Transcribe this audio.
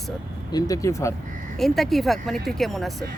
ইনতে কি ফার? ইনতা কিফাক মানে তুই কেমন আছো।